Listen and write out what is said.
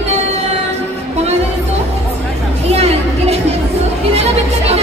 Na pangalan nito? Ayan, kinalabit kami.